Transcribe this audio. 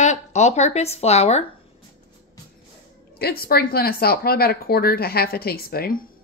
All-purpose flour. Good sprinkling of salt, probably about a quarter to half a teaspoon.